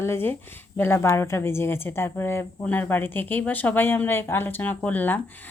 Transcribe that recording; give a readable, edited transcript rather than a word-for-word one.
যে বেলা 12টা বেজে গেছে। তারপরে ওনার বাড়ি থেকেই বা সবাই আমরা আলোচনা করলাম।